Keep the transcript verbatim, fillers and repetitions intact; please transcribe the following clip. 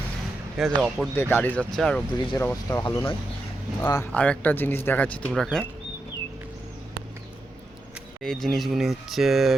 ঠিক আছে। অপর দিয়ে গাড়ি যাচ্ছে, আর ব্রিজের অবস্থা ভালো নয়। আর একটা জিনিস দেখাচ্ছি তোমরাকে, এই জিনিসগুলি হচ্ছে।